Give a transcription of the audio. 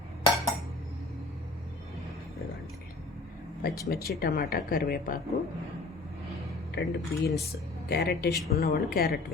ఇదిగోండి, పచ్చిమిర్చి, టమాటా, కరివేపాకు, 2 బీన్స్, క్యారెట్ ఇష్టం ఉన్న వాళ్ళు క్యారెట్.